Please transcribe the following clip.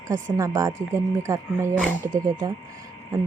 కాస్త నా బాధ్యతని మీకు అర్థమయ్యే ఉంటుంది కదా.